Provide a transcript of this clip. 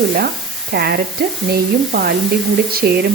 Carrot നെയ്യും പാലിന്റെയും കൂടി ചേരും.